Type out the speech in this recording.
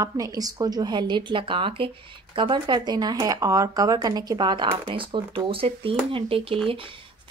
आपने इसको जो है लिड लगा के कवर कर देना है और कवर करने के बाद आपने इसको 2 से 3 घंटे के लिए।